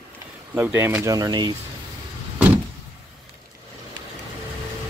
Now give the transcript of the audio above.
No damage underneath.